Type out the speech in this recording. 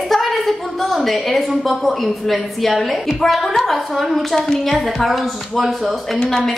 Estaba en ese punto donde eres un poco influenciable y por alguna razón muchas niñas dejaron sus bolsos en una mesa.